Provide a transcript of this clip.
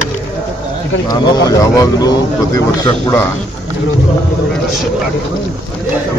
ನಾನು ಯಾವಾಗಲೂ ಪ್ರತಿ ವರ್ಷ ಕೂಡ.